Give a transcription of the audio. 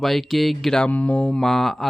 সবাইকে গ্রাম্য মা।